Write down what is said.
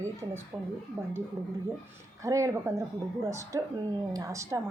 ತಿನ್ನಿಸ್ಕೊಂಡ್ವಿ ಬಂದ್ವಿ ಹುಡುಗರಿಗೆ. ಖರೆ ಹೇಳ್ಬೇಕಂದ್ರೆ ಹುಡುಗರು ಅಷ್ಟು ನಾಷ್ಟ.